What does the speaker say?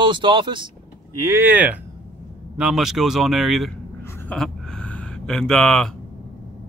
Post office. Yeah. Not much goes on there either. And